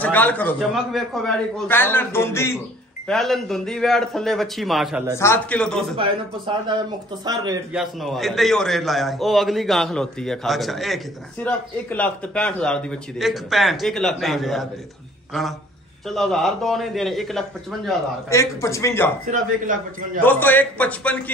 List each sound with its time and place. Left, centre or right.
0.0 s a man's voice: centre
5.9 s speech: centre
7.7 s a man's voice: centre
16.1 s a man's voice: centre
19.3 s speech: right
20.2 s a man's voice: centre